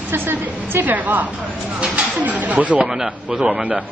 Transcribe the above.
这是这边吧？不是你们的吧？不是我们的，不是我们的。